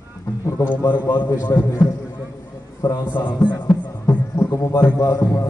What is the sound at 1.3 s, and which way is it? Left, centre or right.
Speech, left.